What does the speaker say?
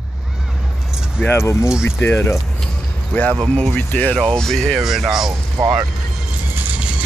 We have a movie theater. We have a movie theater over here in our park.